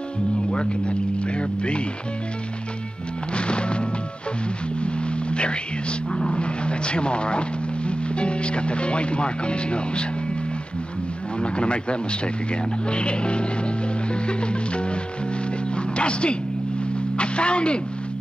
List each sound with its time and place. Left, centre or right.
0.5 s speech: left
3.3 s music: left
5.3 s speech: left
11.3 s speech: left
15.7 s music: left
17.2 s speech: left